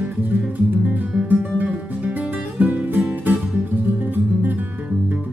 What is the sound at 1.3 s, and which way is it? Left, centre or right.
Guitar, right.